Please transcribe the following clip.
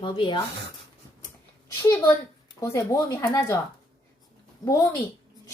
법이에요. cheap은 보세요. 모음이 하나죠. 모음이.